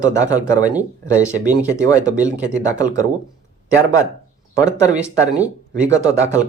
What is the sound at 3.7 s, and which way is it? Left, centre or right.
Speech, centre.